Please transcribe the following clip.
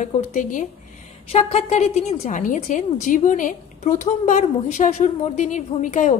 করতে গিয়ে। সাক্ষাৎকারে তিনি জানিয়েছেন, জীবনে প্রথমবার মহিষাসুর মর্দিনীর ভূমিকায়।